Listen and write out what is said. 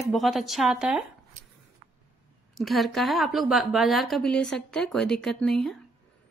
बहुत अच्छा आता है, घर का है। आप लोग बाजार का भी ले सकते हैं, कोई दिक्कत नहीं है।